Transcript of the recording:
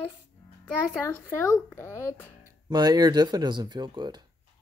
Doesn't feel good. My ear definitely doesn't feel good.